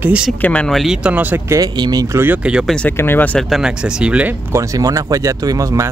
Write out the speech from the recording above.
Que dicen que Manuelito no sé qué, y me incluyo que yo pensé que no iba a ser tan accesible. Con Simona Juez ya tuvimos más